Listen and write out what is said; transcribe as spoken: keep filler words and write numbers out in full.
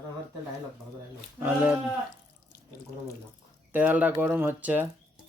তাহলে তেলটা গরম হচ্ছে।